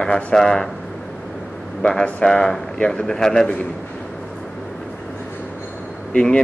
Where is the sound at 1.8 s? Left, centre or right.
Centre.